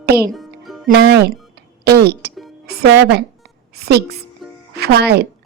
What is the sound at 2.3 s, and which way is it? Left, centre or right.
Music, centre.